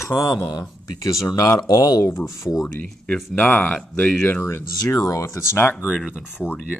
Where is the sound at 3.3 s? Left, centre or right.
Left.